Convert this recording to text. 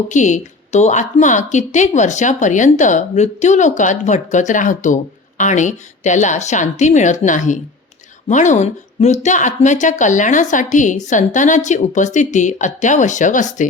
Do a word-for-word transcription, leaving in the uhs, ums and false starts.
की तो आत्मा कित्येक वर्षापर्यंत मृत्यूलोकात भटकत राहतो आणि त्याला शांती मिळत नाही. म्हणून मृत आत्म्याच्या कल्याणासाठी संतानाची उपस्थिती अत्यावश्यक असते.